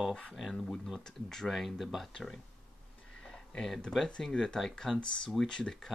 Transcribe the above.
Off and would not drain the battery. The bad thing that I can't switch the